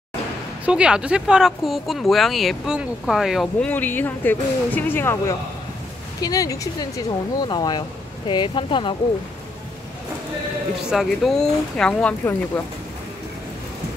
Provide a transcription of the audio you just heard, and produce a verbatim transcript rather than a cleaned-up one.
속이 아주 새파랗고 꽃 모양이 예쁜 국화예요. 몽우리 상태고 싱싱하고요. 키는 육십 센티미터 전후 나와요. 대 탄탄하고 잎사귀도 양호한 편이고요.